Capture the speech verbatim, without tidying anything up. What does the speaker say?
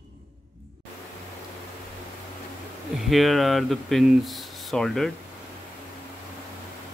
Here are the pins soldered.